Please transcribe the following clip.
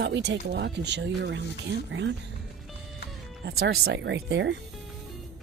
Thought we'd take a walk and show you around the campground. That's our site right there.